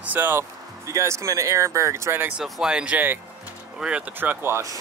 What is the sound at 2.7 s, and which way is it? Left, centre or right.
Speech, centre.